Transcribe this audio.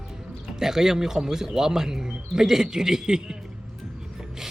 แต่ก็ยังมีความรู้สึกว่ามันไม่เด็ดอยู่ดี